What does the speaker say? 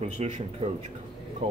Position coach.